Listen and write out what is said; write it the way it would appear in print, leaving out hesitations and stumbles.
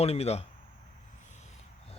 입니다.